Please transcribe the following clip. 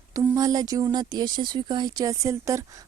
तुम्हाला जीवनात यशस्वी व्हायचे असेल तर.